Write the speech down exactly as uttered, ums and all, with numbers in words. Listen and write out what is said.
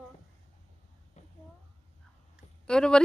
What